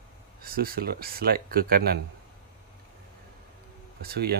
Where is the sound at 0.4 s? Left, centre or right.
Right.